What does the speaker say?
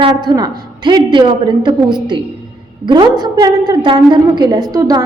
प्रार्थना थेट देवापर्यंत पोहोचते. ग्रहण संपल्यानंतर दानधर्म केल्यास तो दान.